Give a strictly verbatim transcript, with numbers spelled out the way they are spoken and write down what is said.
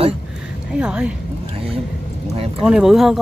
Thấy rồi. Hai em, hai em. Con này bự hơn.